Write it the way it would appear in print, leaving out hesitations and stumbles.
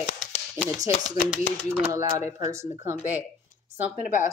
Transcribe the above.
And the test is going to be if you're going to allow that person to come back. Something about